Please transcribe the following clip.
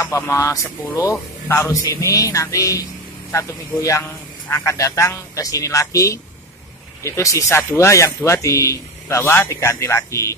Umpama 10 taruh sini, nanti satu minggu yang akan datang ke sini lagi, itu sisa 2, yang 2 di bawah diganti lagi.